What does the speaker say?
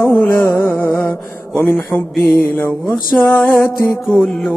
أولى، ومن حبي لو أخشى حياتي كل.